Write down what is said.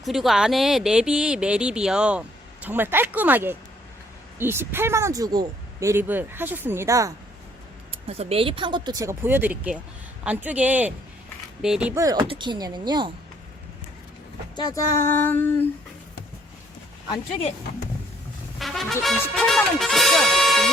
그리고 안에 내비 매립이요. 정말 깔끔하게 28만원 주고 매립을 하셨습니다. 그래서 매립한 것도 제가 보여드릴게요. 안쪽에 매립을 어떻게 했냐면요. 짜잔. 안쪽에 이게 28만원 주셨죠?